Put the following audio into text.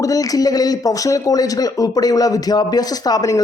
കൂടുതൽ ജില്ലകളിൽ പ്രൊഫഷണൽ കോളേജുകൾ ഉൾപ്പെടെയുള്ള വിദ്യാഭ്യാസ സ്ഥാപനങ്ങൾ.